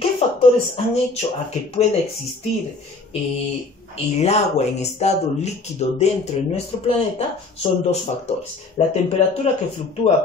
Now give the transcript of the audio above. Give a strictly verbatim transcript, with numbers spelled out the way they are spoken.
¿Qué factores han hecho a que pueda existir eh, el agua en estado líquido dentro de nuestro planeta? Son dos factores. La temperatura que fluctúa.